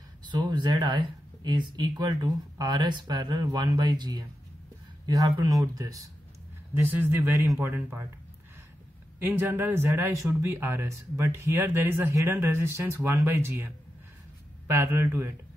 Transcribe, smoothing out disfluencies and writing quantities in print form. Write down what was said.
So Zi is equal to RS parallel 1 by GM. You have to note this. This is the very important part. In general, Zi should be RS, but here there is a hidden resistance 1 by GM parallel to it.